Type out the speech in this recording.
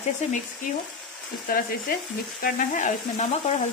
अच्छे से मिक्स की हूँ। इस तरह से इसे मिक्स करना है और इसमें नमक और हल्दी।